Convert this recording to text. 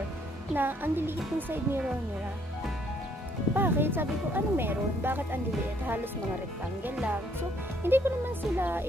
na ang liliit ng side mirror nila. Bakit? Sabi ko, ano meron? Bakit ang liliit? Halos mga rectangle lang. So, hindi ko naman sila